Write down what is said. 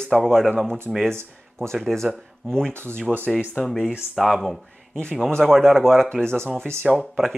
Estava aguardando há muitos meses, com certeza muitos de vocês também estavam. Enfim, vamos aguardar agora a atualização oficial para quem